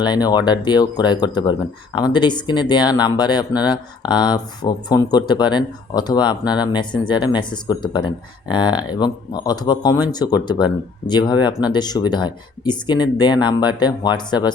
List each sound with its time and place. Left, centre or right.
0.0 s speech: centre